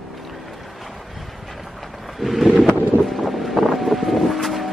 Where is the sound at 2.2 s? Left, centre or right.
Centre.